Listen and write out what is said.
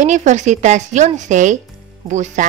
Universitas Yonsei, Busan.